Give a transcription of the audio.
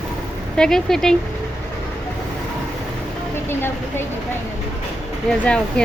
થઈ ગઈ fitting? Fitting આપણું થઈ ગયું ફાઇનલી. એ જાઓ.